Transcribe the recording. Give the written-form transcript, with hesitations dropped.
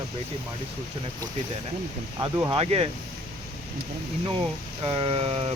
ಭೇಟಿ ಮಾಡಿ ಸೂಚನೆ ಕೊಟ್ಟಿದ್ದೇನೆ. ಅದು ಹಾಗೆ ಇನ್ನೂ.